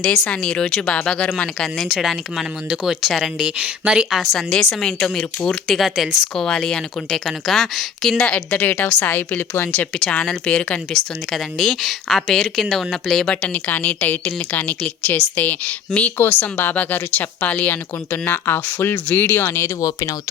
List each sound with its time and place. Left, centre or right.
0.0 s speech: centre
1.5 s speech: centre
8.4 s a woman's voice: left
11.3 s speech: centre
13.3 s a woman's voice: centre
19.8 s speech: left